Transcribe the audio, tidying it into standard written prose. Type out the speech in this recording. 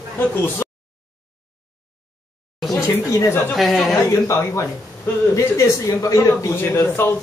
那古时古钱币那种，元宝一块，不是类似元宝，一个古钱的烧。